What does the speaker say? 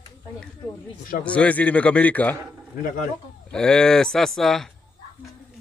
Zoezi limekamilika. Sasa.